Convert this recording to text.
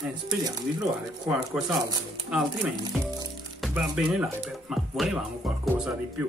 E speriamo di trovare qualcos'altro, altrimenti va bene l'hyper, ma volevamo qualcosa di più.